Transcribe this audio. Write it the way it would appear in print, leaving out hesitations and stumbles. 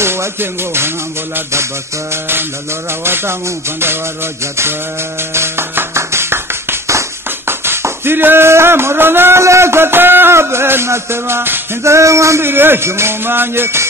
Wachengo hanambola dabasa ndalora watamu pande wa rojata. Sire moronale satabe nasema nze mwambire shumumanye.